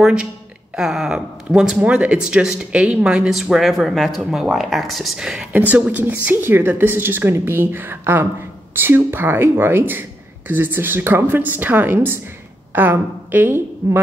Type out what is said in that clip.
Orange, once more, that it's just A minus wherever I'm at on my y-axis. And so we can see here that this is just going to be 2 pi, right? Because it's the circumference times A